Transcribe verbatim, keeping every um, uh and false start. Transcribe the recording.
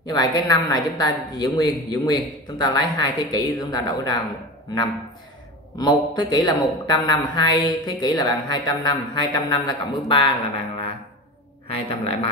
Như vậy cái năm này chúng ta giữ nguyên, giữ nguyên, chúng ta lấy hai thế kỷ chúng ta đổi ra một năm. Một thế kỷ là một trăm năm, hai thế kỷ là bằng hai trăm năm, hai trăm năm ta cộng với ba là bằng là hai trăm lẻ ba.